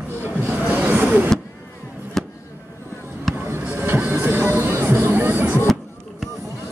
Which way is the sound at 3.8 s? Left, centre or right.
Right.